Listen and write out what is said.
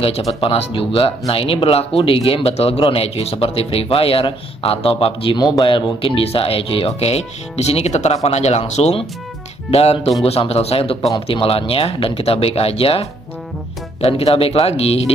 Gak cepat panas juga. Nah, ini berlaku di game Battleground ya cuy, seperti Free Fire atau PUBG Mobile mungkin bisa ya cuy. Oke, di sini kita terapkan aja langsung dan tunggu sampai selesai untuk pengoptimalannya, dan kita back aja dan kita back lagi. Di